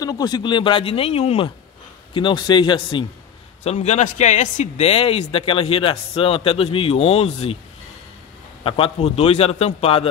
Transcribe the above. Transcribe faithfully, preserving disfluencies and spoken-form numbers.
Eu não consigo lembrar de nenhuma que não seja assim. Se eu não me engano, acho que a S dez daquela geração até dois mil e onze, a quatro por dois era tampada.